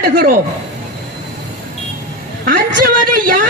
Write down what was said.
அஞ்சுவது யார்?